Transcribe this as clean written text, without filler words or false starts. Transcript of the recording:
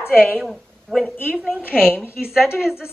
Day, when evening came, he said to his